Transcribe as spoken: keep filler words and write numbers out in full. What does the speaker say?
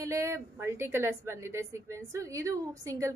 ಮೇಲೆ multi colours ಬಂದಿದೆ sequence. ಇದು ಸಿಂಗಲ್.